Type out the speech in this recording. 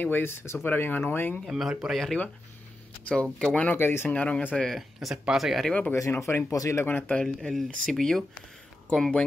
Anyways, eso fuera bien annoying, es mejor por ahí arriba. So, qué bueno que diseñaron ese espacio ahí arriba, porque si no fuera imposible conectar el CPU con buen